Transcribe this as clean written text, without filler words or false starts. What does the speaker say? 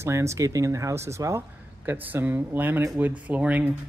Landscaping in the house as well. Got some laminate wood flooring.